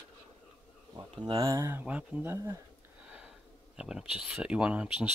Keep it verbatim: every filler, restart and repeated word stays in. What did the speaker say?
What happened there? What happened there? That went up to thirty-one amps and